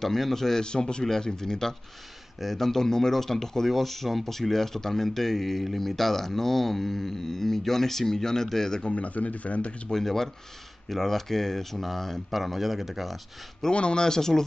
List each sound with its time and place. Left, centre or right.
0.0 s speech: centre
0.6 s a man's voice: left
1.2 s speech: centre
8.9 s speech: left
9.9 s speech: centre
13.7 s speech: left
14.0 s speech: centre